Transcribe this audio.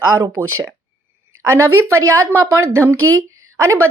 આરોપો છે. આ નવી ફરિયાદમાં પણ ધમકી અને